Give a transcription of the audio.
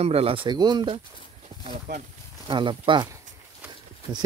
Siembra la segunda. A la par. A la par.